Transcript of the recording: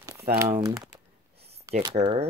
foam sticker.